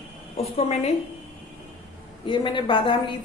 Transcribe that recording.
उसको मैंने बादाम ली।